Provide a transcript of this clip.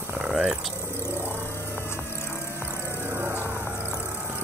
Alright.